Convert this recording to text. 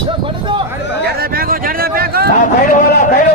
Side.